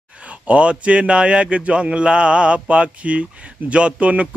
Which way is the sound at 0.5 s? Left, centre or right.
Right.